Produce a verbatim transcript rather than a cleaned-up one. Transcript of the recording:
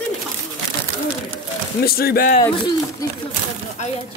Mystery bag. I must do these, these I.